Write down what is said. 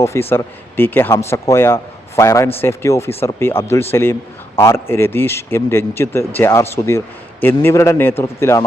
Officer TK Hamsakoya, fire and safety officer P Abdul Saleem, R Ratheesh, M Ranjith, JR Sudheer എന്നിവരുടെ നേതൃത്വത്തിലാണ്.